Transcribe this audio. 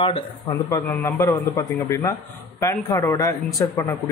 Card வந்து நம்பரை வந்து பார்த்தீங்க அப்படின்னா பேன் கார்டோட இன்சர்ட் பண்ணக்கூடிய.